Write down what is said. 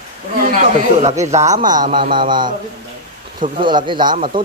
Thực sự là cái giá mà thực sự là cái giá mà tốt.